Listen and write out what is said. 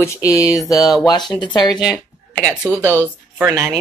Which is washing detergent. I got two of those for 99.